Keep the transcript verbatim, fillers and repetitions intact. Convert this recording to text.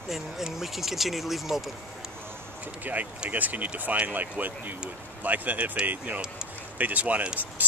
And, and we can continue to leave them open. I, I guess, can you define like what you would like them if they, you know, they just want to